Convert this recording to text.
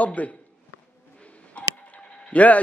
ربه. يا.